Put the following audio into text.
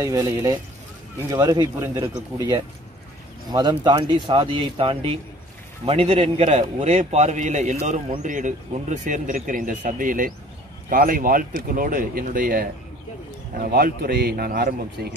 வேளையிலே இங்கு வருகை புரிந்திருக்கக்கூடிய மதம் தாண்டி சாதியை தாண்டி மனிதர் என்கிற ஒரே பார்வையில எல்லோரும் ஒன்று சேர்ந்திருக்கிற இந்த சபையிலே காலை வாழ்த்துக்களோடு என்னுடைய வாழ்த்துரையை நான் ஆரம்பம் செய்கிறேன்.